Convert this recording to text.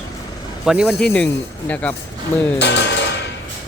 วันนี้วันที่1นะครับมือ